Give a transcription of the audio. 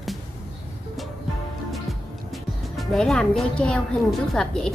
Để làm dây treo hình chú cọp dễ.